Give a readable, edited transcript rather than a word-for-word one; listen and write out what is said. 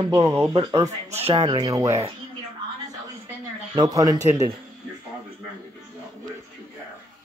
Blowing, a little bit earth-shattering in a way. No pun intended. Your father's memory does not live through Gary.